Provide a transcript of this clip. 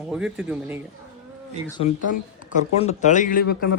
ಹೋಗಿರ್ತಿದ್ವಿ ಮನೆಗೆ. ಈಗ ಸುಲ್ತಾನ್ ಕರ್ಕೊಂಡು ತಳಗೆ ಇಳಿಬೇಕಂದ್ರೆ.